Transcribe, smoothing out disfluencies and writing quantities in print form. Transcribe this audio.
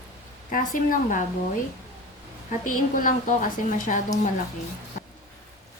Kasim ng baboy. Hatiin ko lang to kasi masyadong malaki.